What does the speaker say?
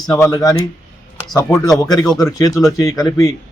వాళ్ళు కానీ సపోర్ట్గా ఒకరికొకరు చేతుల్లో చేయి కలిపి.